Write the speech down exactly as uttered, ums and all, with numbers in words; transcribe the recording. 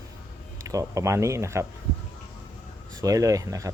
ก็ประมาณนี้นะครับ สวยเลยนะครับ